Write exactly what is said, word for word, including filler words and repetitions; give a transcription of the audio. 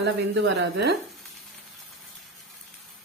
நல்லா வெந்து வராது.